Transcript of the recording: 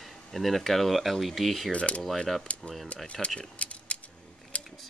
And then I've got a little LED here that will light up when I touch it. I think you can see.